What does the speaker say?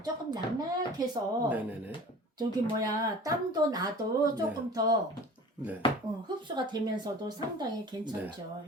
조금 낙낙해서 네네네. 저기 뭐야 땀도 나도 조금 더 네. 흡수가 되면서도 상당히 괜찮죠.